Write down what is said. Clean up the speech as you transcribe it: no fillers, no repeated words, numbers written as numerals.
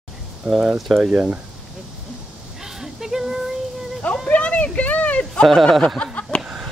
Let's try again. Look at Lily. Oh, Bonnie, good.